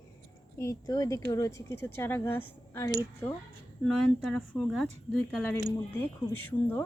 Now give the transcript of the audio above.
এই তো এদিকেও রয়েছে কিছু চারা গাছ, আর এই তো নয়নতারা ফুল গাছ দুই কালারের মধ্যে, খুবই সুন্দর।